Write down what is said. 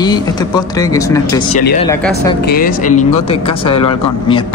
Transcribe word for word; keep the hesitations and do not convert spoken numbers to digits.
Y este postre que es una especialidad de la casa, que es el lingote Casa del Balcón. Mi